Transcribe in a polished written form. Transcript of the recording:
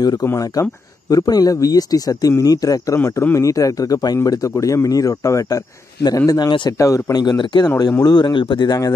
அனைவருக்கும் வணக்கம். விற்பனையில் VST சக்தி மினி டிராக்டர் மற்றும் மினி டிராக்டருக்கு பயன்படுத்தக்கூடிய மினி ரொட்டவேட்டர் இந்த ரெண்டு தாங்க செட்டாக விற்பனைக்கு வந்திருக்கு. இதனுடைய முழு விவரங்கள் பற்றி தாங்க.